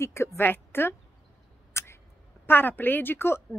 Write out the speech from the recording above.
Vet paraplegico.